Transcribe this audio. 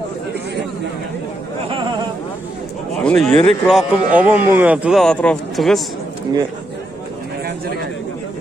Buni yirikroq qilib obon bo'lmayapti-da, atrof tig'iz. Bunga.